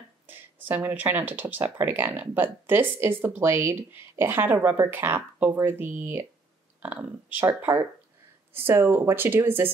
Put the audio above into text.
So I'm going to try not to touch that part again. But this is the blade. It had a rubber cap over the sharp part. So what you do is this